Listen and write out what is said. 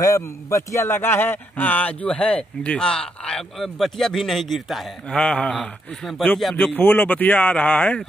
बतिया लगा है जो है बतिया भी नहीं गिरता है। हाँ, उसमें जो फूल और बतिया आ रहा है।